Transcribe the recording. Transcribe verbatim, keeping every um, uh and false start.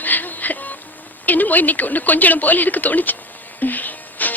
என்னமோ இன்னைக்கு ஒண்ணு கொஞ்சம் போல எனக்கு தோணுச்சு.